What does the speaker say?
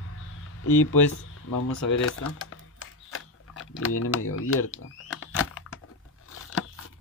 Y pues vamos a ver esta. Que viene medio abierta.